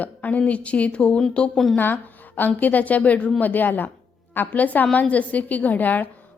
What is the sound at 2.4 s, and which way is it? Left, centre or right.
A woman's voice, left.